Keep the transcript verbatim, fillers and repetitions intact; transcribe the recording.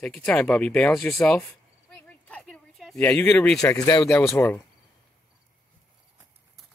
Take your time, Bubby. Balance yourself. Wait, wait, get a retry? Yeah, you get a retry, because that, that was horrible.